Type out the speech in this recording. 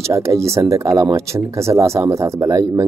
ቢጫ ቀይ ሰንደቅ ዓላማችን ከ30 ዓመታት በላይ።